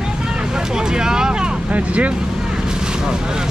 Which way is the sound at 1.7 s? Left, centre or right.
Right.